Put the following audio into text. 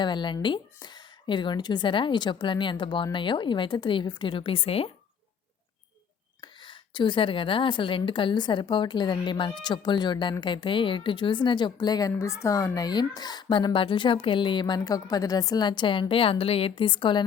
వెళ్ళండి. ఇదిగోండి చూసారా ఈ చెప్పులన్నీ ఎంత బాగున్నాయో. ఇవైతే 350 రూపీసే. చూసారు కదా, అసలు రెండు కళ్ళు సరిపోవట్లేదండి మనకి చెప్పులు చూడడానికైతే. ఎటు చూసినా చెప్పులే కనిపిస్తూ ఉన్నాయి. మనం బట్టల షాప్కి వెళ్ళి మనకి ఒక 10 డ్రెస్సులు నచ్చాయంటే అందులో ఏది తీసుకోవాలని.